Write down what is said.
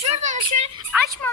Şurada da şöyle açma.